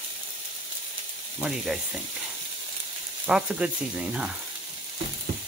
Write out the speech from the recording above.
What do you guys think? Lots of good seasoning, huh?